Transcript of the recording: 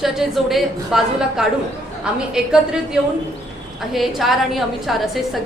पक्षाचे जोडे बाजूला काढून आम्ही एकत्रित येऊन हे चार आणि आम्ही चार असे सगळे.